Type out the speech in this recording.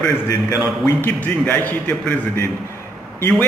President, kana kuti Winky D ngaachiite president iwe.